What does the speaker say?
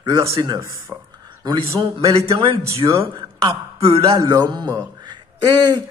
Le verset 9. Nous lisons, mais l'Éternel Dieu appela l'homme et